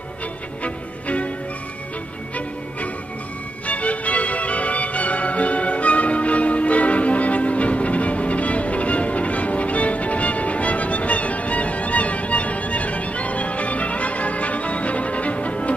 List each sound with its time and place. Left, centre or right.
0.7 s music: left
3.6 s music: left